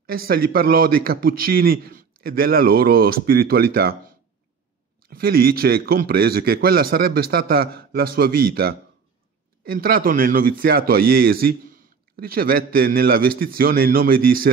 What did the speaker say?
Essa gli parlò dei Cappuccini e della loro spiritualità. Felice comprese che quella sarebbe stata la sua vita. Entrato nel noviziato a Iesi, ricevette nella vestizione il nome di